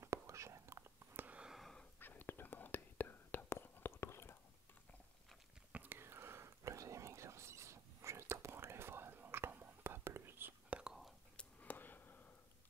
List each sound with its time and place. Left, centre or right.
0.0 s whispering: right
1.1 s a sound: right
1.4 s wheeze: centre
2.0 s whispering: left
5.7 s whispering: right
10.7 s whispering: centre
11.3 s a sound: left